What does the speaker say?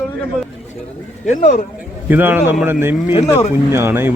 ഇതാണ് നമ്മുടെ നെമ്മീന്റെ കുഞ്ഞാണ്.